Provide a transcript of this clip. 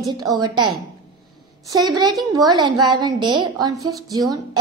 It over time. Celebrating World Environment Day on 5th June.